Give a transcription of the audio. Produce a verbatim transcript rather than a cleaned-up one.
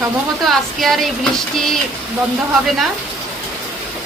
সম্ভবত আজকে আর এই বৃষ্টি বন্ধ হবে না।